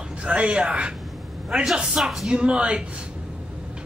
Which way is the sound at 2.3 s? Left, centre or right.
Right.